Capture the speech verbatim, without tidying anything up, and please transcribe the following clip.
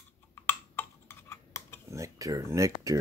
Nectar, nectar.